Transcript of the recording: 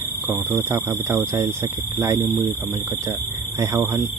ຂອງໂທລະສັບຂ້າພະເຈົ້າໃສ່ລາຍນິ້ວມື ກໍມັນກໍຈະໃຫ້ເຮົາຫັ້ນ